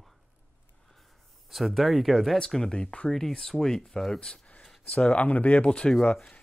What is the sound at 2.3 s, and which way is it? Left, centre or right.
Speech, centre.